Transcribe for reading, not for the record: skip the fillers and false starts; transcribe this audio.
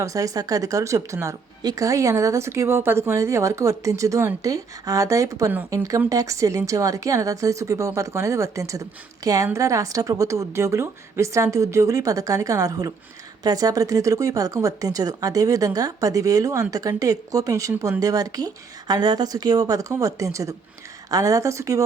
వ్యవసాయ శాఖ అధికారులు చెబుతున్నారు. ఇక ఈ అన్నదాత సుఖీభవ పథకం అనేది ఎవరికి వర్తించదు అంటే ఆదాయపు పన్ను ఇన్కమ్ ట్యాక్స్ చెల్లించే వారికి అన్నదాత సుఖీభవ పథకం అనేది వర్తించదు. కేంద్ర రాష్ట్ర ప్రభుత్వ ఉద్యోగులు, విశ్రాంతి ఉద్యోగులు ఈ పథకానికి అనర్హులు. ప్రజాప్రతినిధులకు ఈ పథకం వర్తించదు. అదేవిధంగా 10,000 అంతకంటే ఎక్కువ పెన్షన్ పొందేవారికి అన్నదాత సుఖీభవ పథకం వర్తించదు. అన్నదాత సుఖీభవ.